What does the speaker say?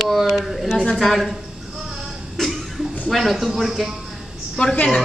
Por el La salsa mezcal. Verde. Bueno, ¿tú por qué? Por henna.